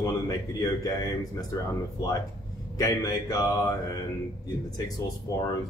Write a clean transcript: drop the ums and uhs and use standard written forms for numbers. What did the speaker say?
Wanted to make video games, messed around with like Game Maker and the TIGSource forums.